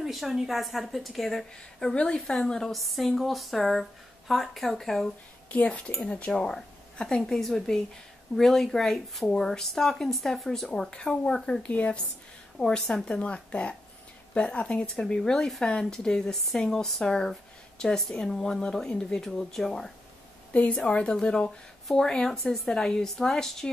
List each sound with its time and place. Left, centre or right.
0.0 s a woman's voice: centre
2.7 s a woman's voice: centre
5.5 s speech: left
6.4 s a woman's voice: centre
11.6 s speech: left
12.5 s speech: centre
13.2 s speech: left; by 19.9 s centre
20.5 s speech: left